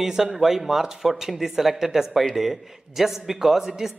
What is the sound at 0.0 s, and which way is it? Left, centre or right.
Speech, centre.